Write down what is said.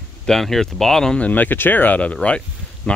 Down here at the bottom and make a chair out of it, right?